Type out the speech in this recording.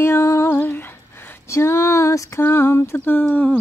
Are just comfortable.